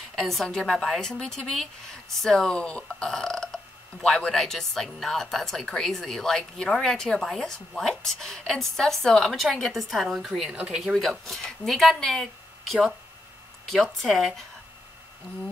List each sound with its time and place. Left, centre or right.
0.1 s a woman's voice: centre
10.5 s speech: centre
10.8 s a woman's voice: centre